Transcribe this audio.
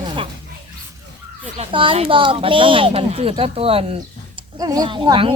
ตอนบอกเลข บัดว่าหันพันซื้อแตะตัว หลัง